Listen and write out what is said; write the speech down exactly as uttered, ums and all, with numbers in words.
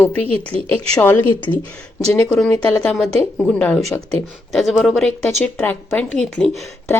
टोपी घेतली, एक शॉल घेतली, जेणेकरून मी त्याला त्यामध्ये गुंडाळू शकते. त्याचबरोबर एक त्याची ट्रॅक पॅन्ट घेतली. ट्रॅक.